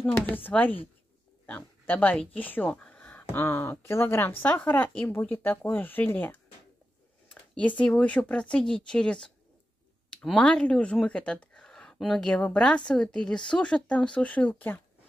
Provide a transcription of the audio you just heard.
Можно уже сварить, там, добавить еще килограмм сахара, и будет такое желе. Если его еще процедить через марлю, жмых этот многие выбрасывают или сушат там в сушилке.